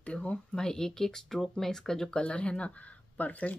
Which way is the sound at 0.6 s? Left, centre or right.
Centre.